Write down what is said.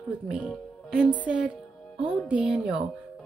With me and said, "Oh, Daniel,